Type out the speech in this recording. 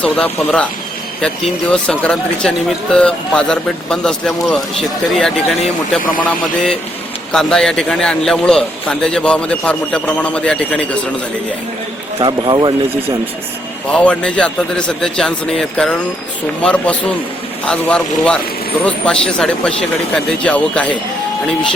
14, 15 या 3 दिवस संक्रांतीच्या निमित्त बाजारपेठ बंद असल्यामुळं शेतकरी या ठिकाणी मोठ्या प्रमाणामध्ये कांदा या ठिकाणी आणल्यामुळं कांद्याच्या भावामध्ये फार मोठ्या प्रमाणामध्ये या ठिकाणी घसरण झालेली आहे. का भाव वाढण्याचे चान्सेस? भाव वाढण्याचे आता तरी सध्या चान्स नाही आहेत, कारण सोमवारपासून आज वार गुरुवार, दररोज 500 550 गाडी कांद्याची आवक आहे आणि विशेष.